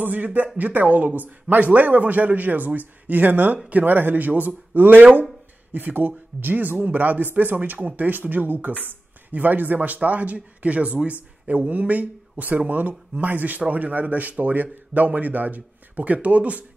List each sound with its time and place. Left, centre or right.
0.0 s a man's voice: right